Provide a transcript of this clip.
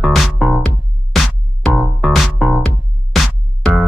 (no speech)